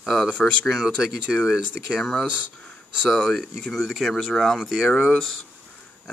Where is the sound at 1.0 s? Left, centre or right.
Centre.